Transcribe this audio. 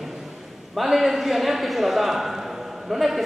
Ma l'energia neanche ce la dà. Non è che